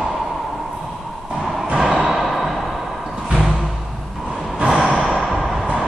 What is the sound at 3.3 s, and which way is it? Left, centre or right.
Music, centre.